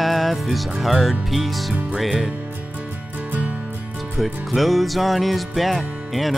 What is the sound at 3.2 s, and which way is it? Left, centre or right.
Music, right.